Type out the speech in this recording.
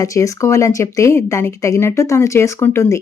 చేసుకోవాలని చెప్తే దానికి తగినట్టు తను చేసుకుంటుంది.